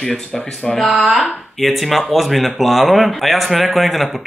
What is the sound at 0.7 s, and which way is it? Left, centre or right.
Speech, centre.